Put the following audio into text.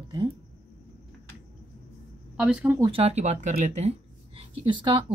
हैं। अब इसका हम उपचार की बात कर लेते हैं कि इसका।